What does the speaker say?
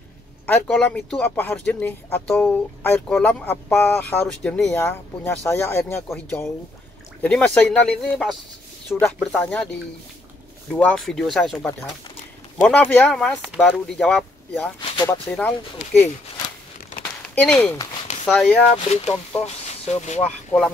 Air kolam itu apa harus jernih atau air kolam apa harus jernih ya? Punya saya airnya kok hijau. Jadi Mas Zainal ini Mas sudah bertanya di dua video saya sobat ya. Mohon maaf ya Mas, baru dijawab ya Sobat Zainal. Oke. Ini saya beri contoh sebuah kolam.